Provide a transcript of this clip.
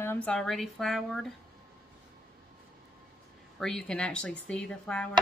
Some's already flowered, where you can actually see the flower.